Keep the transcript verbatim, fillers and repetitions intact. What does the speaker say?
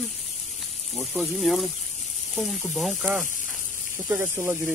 Gostosinho mesmo, né? Ficou muito bom, cara. Deixa eu pegar esse celular direito.